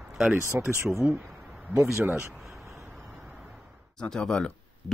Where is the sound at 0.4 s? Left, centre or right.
Right.